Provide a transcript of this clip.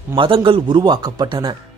மதங்கள் உருவாக்கப்பட்டன.